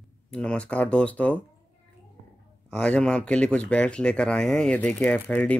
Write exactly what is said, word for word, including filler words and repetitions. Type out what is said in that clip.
नमस्कार दोस्तों, आज हम आपके लिए कुछ बेल्ट लेकर आए हैं। ये देखिए F L D.